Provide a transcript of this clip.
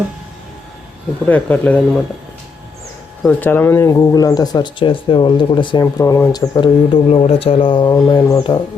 ఇప్పుడు ఎక్కట్లేదు అనమాట. సో చాలామంది గూగుల్ అంతా సెర్చ్ చేస్తే వాళ్ళది కూడా సేమ్ ప్రాబ్లం అని చెప్పారు. యూట్యూబ్లో కూడా చాలా ఉన్నాయన్నమాట.